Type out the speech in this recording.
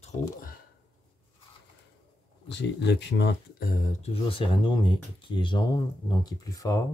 Trop. J'ai le piment toujours Serrano, mais qui est jaune, donc qui est plus fort.